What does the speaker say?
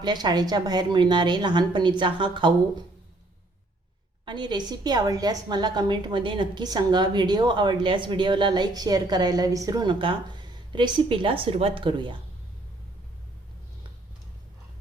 आपल्या शाळेच्या बाहेर मिळणारे लहानपणीचा हा खाऊ. आणि रेसिपी आवडल्यास मला कमेंटमध्ये नक्की सांगा. व्हिडिओ आवडल्यास व्हिडिओला लाईक, शेअर करायला विसरू नका. रेसिपीला सुरुवात करूया.